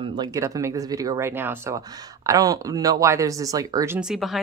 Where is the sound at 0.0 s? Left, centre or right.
Centre.